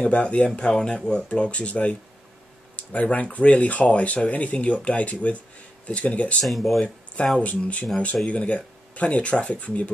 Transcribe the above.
About the Empowa Network blogs is they rank really high, so anything you update it with, that's going to get seen by thousands, you know, so you're going to get plenty of traffic from your